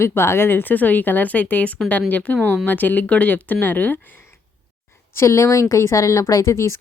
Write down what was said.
మీకు బాగా తెలుసు. సో ఈ కలర్స్ అయితే వేసుకుంటారని చెప్పి మా చెల్లికి కూడా చెప్తున్నారు. చెల్లెమో ఇంకా ఈసారి వెళ్ళినప్పుడు అయితే.